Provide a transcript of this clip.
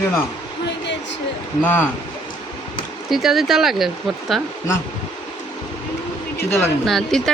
না। হয়ে গেছে। না। তিতা তিতা লাগে ভর্তা। না, তিতা লাগে না। না, তিতা।